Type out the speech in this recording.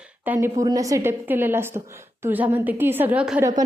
त्यांनी पूर्ण सेटअप केलेला असतो. तुळजा म्हणते की सगळं खरं पण.